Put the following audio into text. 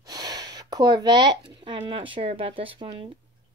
Corvette. I'm not sure about this one.